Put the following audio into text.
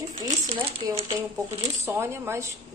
Difícil, né? Porque eu tenho um pouco de insônia, mas